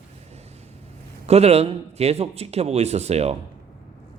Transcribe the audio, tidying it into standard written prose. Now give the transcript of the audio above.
그들은 계속 지켜보고 있었어요.